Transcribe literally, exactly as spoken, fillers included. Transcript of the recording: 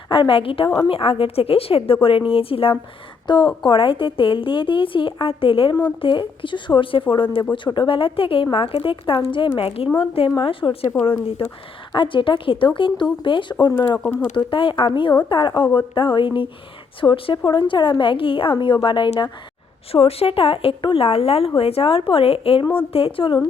আর ম্যাগিটাও আমি আগের থেকেই সেদ্ধ করে নিয়েছিলাম। তো কড়াইতে তেল দিয়ে দিয়েছি, আর তেলের মধ্যে কিছু সর্ষে ফোড়ন দেবো। ছোটোবেলার থেকেই মাকে দেখতাম যে ম্যাগির মধ্যে মা সর্ষে ফোড়ন দিত, আর যেটা খেতেও কিন্তু বেশ অন্যরকম হতো। তাই আমিও তার অগত্যা হইনি, সর্ষে ফোড়ন ছাড়া ম্যাগি আমিও বানাই না। সর্ষেটা একটু লাল লাল হয়ে যাওয়ার পরে এর মধ্যে চলুন।